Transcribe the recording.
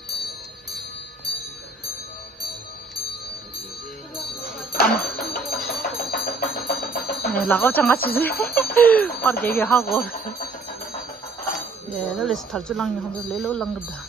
ཨ་མ། ལག་པ་ཅང་ག་ཆི་ཟེ། པར་གེ་གེ་ཧ་གོ། ད་ལས་དར་ལྕོག་ལང་ཡོང་ཧ་ལས་ལོ་ལང་གི་ད།